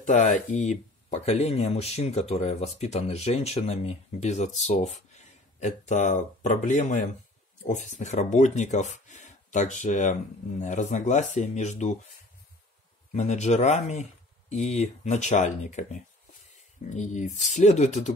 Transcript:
Это и поколение мужчин, которые воспитаны женщинами без отцов. Это проблемы офисных работников, также разногласия между менеджерами и начальниками. И следует эту